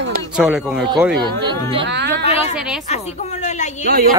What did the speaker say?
Solo con el código. Yo quiero hacer eso. Así como lo de la Jenny.